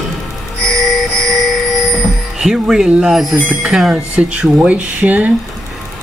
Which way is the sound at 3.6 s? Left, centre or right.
Centre.